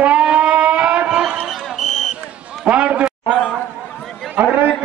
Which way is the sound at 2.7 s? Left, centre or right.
Right.